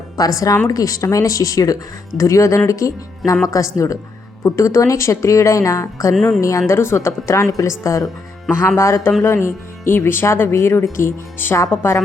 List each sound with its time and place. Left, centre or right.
0.2 s speech: left